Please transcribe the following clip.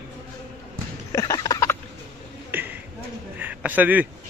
आस्था दिदी।